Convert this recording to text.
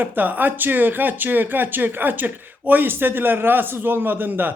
Da açık açık açık açık o istediler, rahatsız olmadın da.